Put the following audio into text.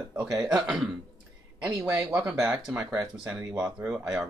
Okay. Anyway, welcome back to my Crash Twinsanity walkthrough. I